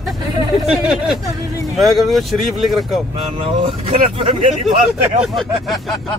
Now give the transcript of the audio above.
मैं कभी वो शरीफ लिख रखा हूँ। ना ना, वो गलत फहमी नहीं बात है।